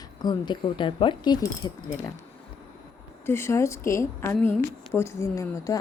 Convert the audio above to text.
ঘুম থেকে ওঠার পর কী কী খেতে দিলাম। তো সরোজকে আমি প্রতিদিনের মতো।